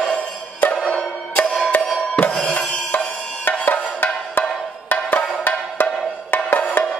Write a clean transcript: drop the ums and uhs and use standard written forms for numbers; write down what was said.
(no speech)